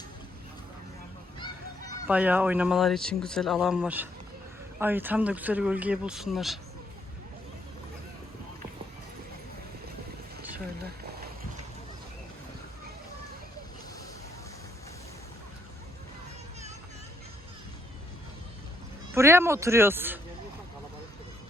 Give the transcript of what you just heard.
Bayağı oynamalar için güzel alan var. Ay tam da güzel gölgeyi bulsunlar. Şöyle. Buraya mı oturuyoruz?